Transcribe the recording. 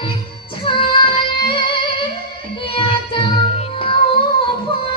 ฉัน อยากจะเอาคว